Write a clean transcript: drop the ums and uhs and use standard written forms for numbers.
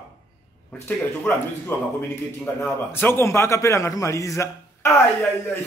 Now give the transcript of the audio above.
Okitegeera? Kyobula music wange communicatinga n'abantu. Sooka ompa acapella nga tumaliriza. Ai, ai, ai.